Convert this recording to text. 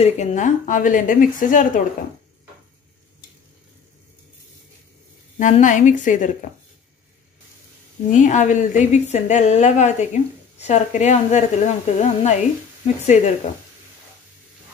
ഇരിക്കുന്ന അവലിന്റെ മിക്സ് ചേർത്ത് കൊടുക്കാം. നന്നായി മിക്സ് ചെയ്തെടുക്കാം. ഇനി അവലിന്റെ മിക്സിന്റെ എല്ലാ ഭാഗത്തേക്കും ശർക്കരയാവുന്ന തരത്തിൽ നമുക്കിത് നന്നായി മിക്സ് ചെയ്തെടുക്കാം.